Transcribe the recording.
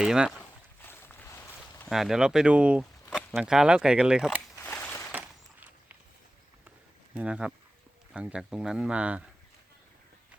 ใช่ไหม เดี๋ยวเราไปดูหลังคาเล้าไก่กันเลยครับ นี่นะครับ หลังจากตรงนั้นมา